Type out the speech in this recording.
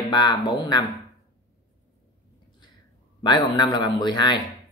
3, 4, 5. 7 cộng 5 là bằng 12.